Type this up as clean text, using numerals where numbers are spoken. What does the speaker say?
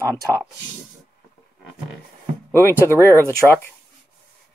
On top. Moving to the rear of the truck,